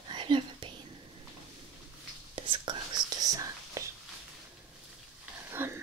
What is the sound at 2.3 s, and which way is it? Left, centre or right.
Whispering, centre.